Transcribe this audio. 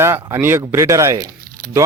आणि एक ब्रीडर आहे. दोन.